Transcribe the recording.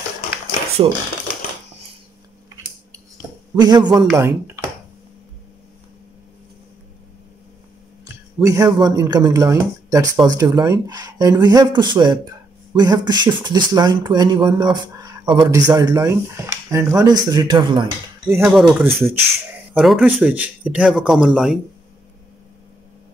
So we have one line, we have one incoming line, that's positive line, and we have to swap, we have to shift this line to any one of our desired line, and one is return line. We have a rotary switch. A rotary switch, it have a common line.